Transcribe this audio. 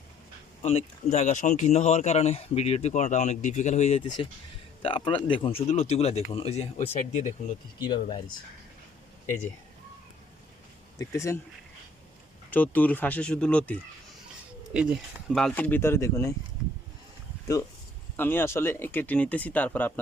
অনেক জায়গা সংকীর্ণ হওয়ার কারণে ভিডিওটি করাটা অনেক ডিফিকাল্ট হয়ে যাইতেছে। তা আপনারা দেখুন, শুধু লতিগুলো দেখুন, ওই যে ওই সাইড দিয়ে দেখুন লতি কীভাবে বাইরেছে। এই যে দেখতেছেন, চতুর্পাশে শুধু লতি। এই যে বালতির ভিতরে দেখুন। এই তো আমি আসলে কেটে নিতেছি, তারপর আপনার।